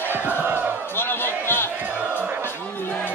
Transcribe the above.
Bora voltar.